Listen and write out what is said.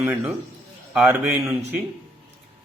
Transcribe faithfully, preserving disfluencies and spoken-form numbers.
Government RBI నుంచి.